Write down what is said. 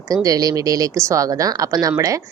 ഗേളി മീഡിയയിലേക്ക് സ്വാഗതം. അപ്പം നമ്മുടെ